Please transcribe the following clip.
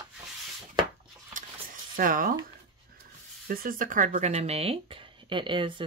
So this is the card we're going to make. It is